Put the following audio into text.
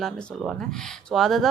எல்லாமே சொல்லுவாங்க. ஸோ அதை தான்.